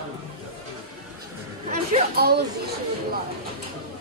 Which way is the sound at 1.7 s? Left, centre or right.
Right.